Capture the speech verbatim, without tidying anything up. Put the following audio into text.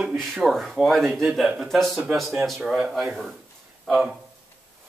Sure why they did that, but that's the best answer I, I heard. Um,